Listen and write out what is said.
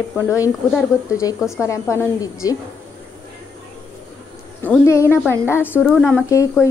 ಇಪ್ಪುಂಡು. ಇಂಕ್ ಪುದರ್ ಗೊತ್ತುಜಿ, ಐಕೋಸ್ಕರ ಪನೊಂದಿಜ್ಜಿ. ಉಂದು ಏನ ಪಂಡ ಸುರು ನಮ ಕೇಕ್.